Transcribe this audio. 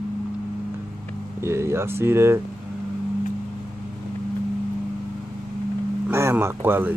Yeah, you all see that? Man, my quality.